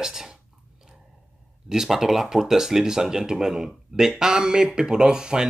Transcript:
This particular protest, ladies and gentlemen, the army people don find.